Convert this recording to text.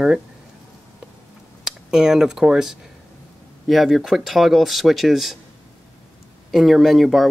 And of course, you have your quick toggle switches in your menu bar.